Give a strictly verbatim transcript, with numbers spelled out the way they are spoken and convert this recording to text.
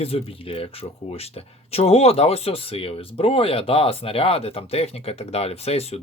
Изобилия, якщо хочете. Чого? Да, ось ось сили. Зброя, да, снаряди, там техніка і так далі. Все сюди.